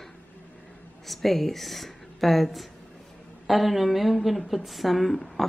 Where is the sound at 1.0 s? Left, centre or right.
Centre.